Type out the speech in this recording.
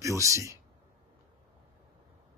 Aussi.